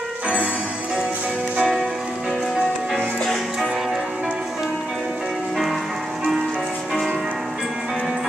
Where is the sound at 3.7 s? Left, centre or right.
Centre.